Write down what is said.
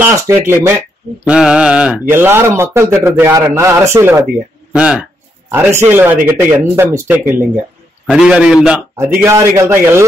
ஸ்டேட்லயுமே எல்லாரும் மக்கள் திட்டுறது யாருன்னா அரசியல்வாதிங்க. அரசியல்வாதி கிட்ட எந்த மிஸ்டேக் இல்லைங்க. அதிகாரிகள் தான். அதிகாரிகள் தான்.